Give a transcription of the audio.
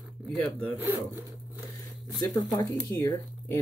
You have the zipper pocket here.